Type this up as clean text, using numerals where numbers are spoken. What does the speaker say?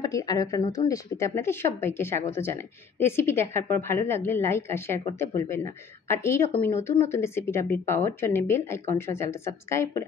বাটির আরও একটা নতুন রেসিপিতে আপনাদের সবাইকে স্বাগত জানাই। রেসিপি দেখার পর ভালো লাগলে লাইক আর শেয়ার করতে ভুলবেন না। আর এইরকমই নতুন নতুন রেসিপির আপডেট পাওয়ার জন্য বেল আইকন সহ চ্যানেলটা সাবস্ক্রাইব করে।